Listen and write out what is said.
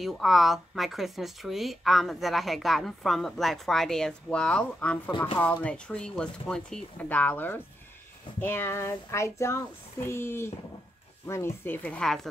You all my Christmas tree that I had gotten from Black Friday as well. From a haul, and that tree was $20. And I don't see, let me see if it has it.